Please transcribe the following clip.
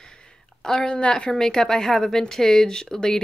Other than that, for makeup, I have a vintage